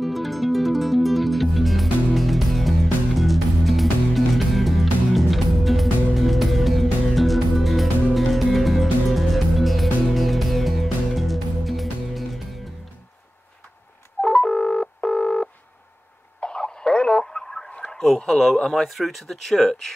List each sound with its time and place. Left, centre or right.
0.0 s music: centre
14.2 s telephone dialing: centre
16.3 s radio: centre
18.0 s speech: centre